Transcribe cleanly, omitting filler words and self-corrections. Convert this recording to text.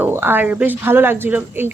আর বেশ ভালো লাগছিল এই।